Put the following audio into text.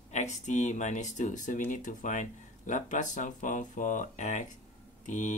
xt minus 2. So we need to find Laplace transform for xt.